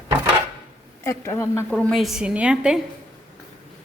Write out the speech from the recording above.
একটা রান্না করবো এই সিনিয়াতে।